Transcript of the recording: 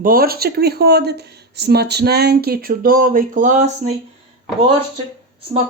Борщик виходить смачненький, чудовий, класний борщик.